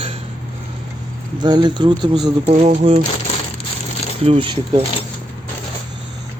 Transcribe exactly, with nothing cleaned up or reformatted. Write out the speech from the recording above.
Далі крутимо за допомогою ключика.